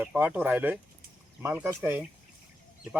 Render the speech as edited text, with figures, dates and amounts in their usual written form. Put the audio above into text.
पाठवू राहिलोय. माल कस काय? हे.